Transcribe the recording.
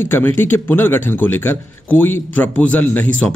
Committee के पुनर्गठन को लेकर कोई प्रपोजल नहीं सौंपा।